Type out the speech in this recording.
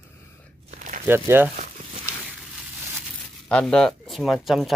Lihat ya, ada semacam